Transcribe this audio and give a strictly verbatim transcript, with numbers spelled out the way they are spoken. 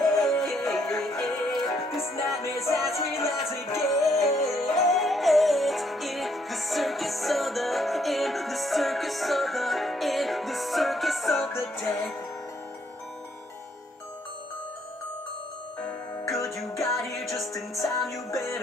This nightmare's as real as it gets. In the circus of the, in the circus of the, in the circus of the dead. Good, you got here just in time, you better.